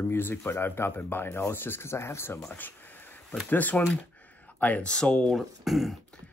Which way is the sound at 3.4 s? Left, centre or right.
Left.